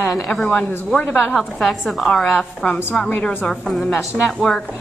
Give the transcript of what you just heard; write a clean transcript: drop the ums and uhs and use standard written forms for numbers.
And everyone who's worried about health effects of RF from smart meters or from the mesh network.